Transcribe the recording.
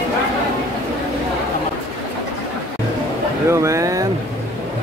Yo, man.